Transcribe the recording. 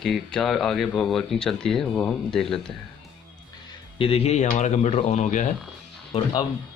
कि क्या आगे वर्किंग चलती है वो हम देख लेते हैं। ये देखिए, ये हमारा कंप्यूटर ऑन हो गया है और अब।